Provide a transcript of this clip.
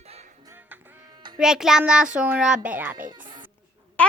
Reklamdan sonra beraberiz.